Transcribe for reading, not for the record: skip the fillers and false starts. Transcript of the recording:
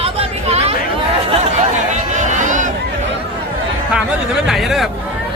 ถามว่าอยู่เซเว่นไหนจะได้แบบ